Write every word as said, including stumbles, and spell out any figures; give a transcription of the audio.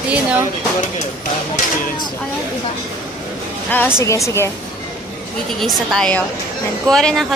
You know? Parang experience. Ano, diba? Ah, sige, sige. Gitigisa tayo. And kuha rin ako.